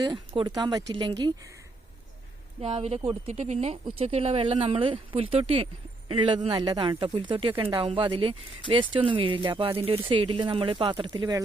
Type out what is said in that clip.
കൊടുക്കാൻ പറ്റില്ലെങ്കിൽ രാവിലെ കൊടുത്തിട്ട് പിന്നെ ഉച്ചയ്ക്കുള്ള വെള്ളം നമ്മൾ പുൽത്തൊട്ടി ഉള്ളത് നല്ലതാണ് കേട്ടോ. പുൽത്തൊട്ടിയൊക്കെ ഉണ്ടാകുമ്പോൾ അതിൽ വേസ്റ്റൊന്നും വീഴില്ല. അപ്പോൾ അതിന്റെ ഒരു സൈഡിൽ നമ്മൾ പാത്രത്തിൽ വെള്ളം.